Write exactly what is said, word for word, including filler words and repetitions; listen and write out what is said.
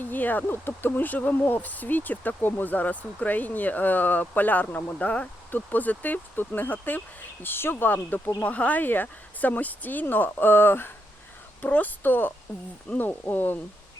Є, ну, тобто ми живемо в світі в такому зараз в Україні е, полярному, да? Тут позитив, тут негатив. І що вам допомагає самостійно е, просто ну, о,